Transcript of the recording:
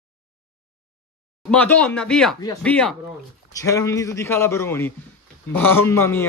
Madonna, via, via, via. C'era un nido di calabroni. Mamma mia.